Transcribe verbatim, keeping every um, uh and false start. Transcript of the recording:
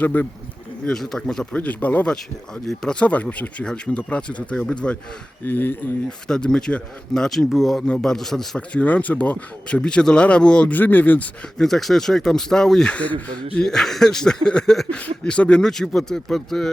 Żeby, jeżeli tak można powiedzieć, balować i pracować, bo przecież przyjechaliśmy do pracy tutaj obydwaj i, i wtedy mycie naczyń było no, bardzo satysfakcjonujące, bo przebicie dolara było olbrzymie, więc, więc jak sobie człowiek tam stał i, i, i sobie nucił pod, pod.